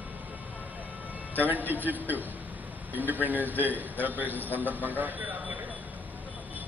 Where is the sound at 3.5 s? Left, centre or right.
Left.